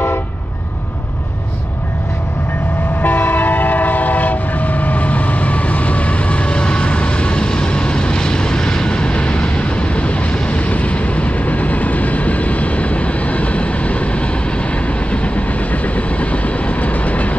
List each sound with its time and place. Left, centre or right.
3.0 s train: left
10.6 s vehicle: left